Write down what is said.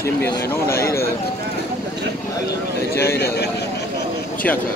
神明的拢来彼个来遮彼个请出来。